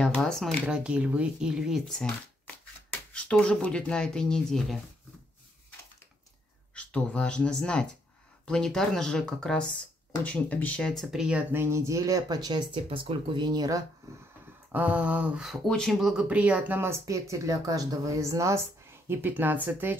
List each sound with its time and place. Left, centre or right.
0.0 s speech: centre
0.7 s speech: centre
1.9 s speech: centre
6.7 s speech: centre
11.1 s speech: centre
11.5 s speech: right
14.7 s speech: centre
15.4 s speech: centre
17.0 s speech: right
19.0 s speech: right